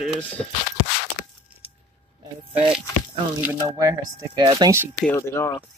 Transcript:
Matter of fact, I don't even know where her sticker. I think she peeled it off.